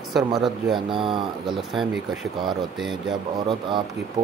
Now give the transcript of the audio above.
अक्सर मर्द जो है ना गलतफहमी का शिकार होते हैं। जब औरत आपकी।